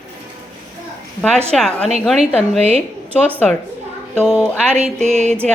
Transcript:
ભાષા અને ગણિત અન્વયે 64. તો આ રીતે જે.